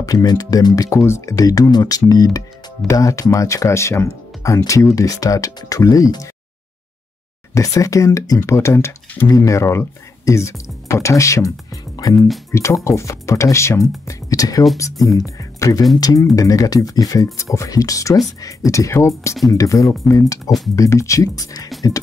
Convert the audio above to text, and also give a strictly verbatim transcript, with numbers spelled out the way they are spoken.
Supplement them because they do not need that much calcium until they start to lay. The second important mineral is potassium. When we talk of potassium, it helps in preventing the negative effects of heat stress. It helps in development of baby chicks. It